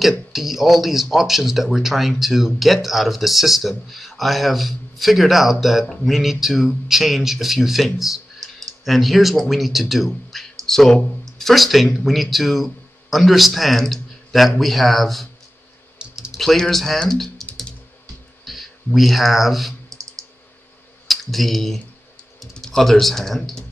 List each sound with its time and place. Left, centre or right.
0.3 s speech: centre
16.0 s typing: centre
16.3 s speech: centre
19.9 s a sound: right
21.1 s speech: centre